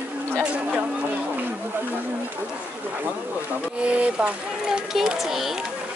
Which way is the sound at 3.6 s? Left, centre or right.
Right.